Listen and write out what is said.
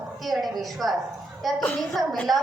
भक्ती आणि विश्वास या तिन्हीचा मिलाप.